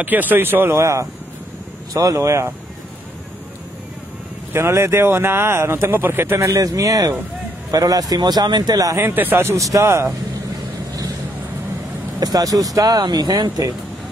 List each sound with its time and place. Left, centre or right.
0.0 s speech: right
4.5 s speech: right
6.4 s speech: right
9.0 s speech: right
12.2 s speech: right